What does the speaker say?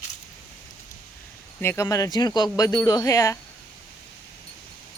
ને એક અમારો ઝીણકો બદુડો હે આ.